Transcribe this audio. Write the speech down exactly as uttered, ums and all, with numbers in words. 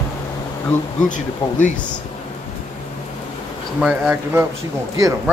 Gucci the police. Somebody acting up, she gonna get him, right?